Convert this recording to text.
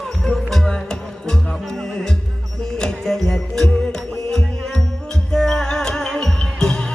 ทุกวันทุกคืนที่จะหยัดยืนเคียงกาย